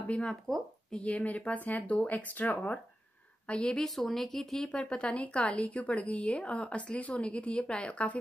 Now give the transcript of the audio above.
अभी मैं आपको, ये मेरे पास हैं दो एक्स्ट्रा और ये भी सोने की थी पर पता नहीं काली क्यों पड़ गई है, असली सोने की थी ये, प्राय काफ़ी।